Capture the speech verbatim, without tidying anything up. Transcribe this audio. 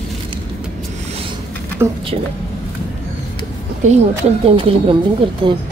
चलो कहीं और चलते हैं, उनके लिए क्रम्बलिंग करते हैं।